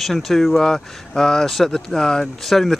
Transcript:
To setting the